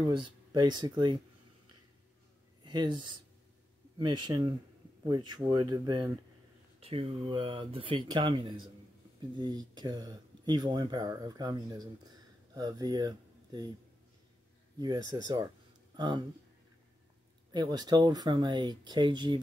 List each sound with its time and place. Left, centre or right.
0.0 s speech: centre
2.6 s speech: centre
14.8 s speech: centre
17.5 s speech: centre